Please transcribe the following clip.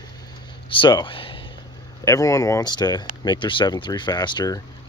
So, everyone wants to make their 7.3 faster.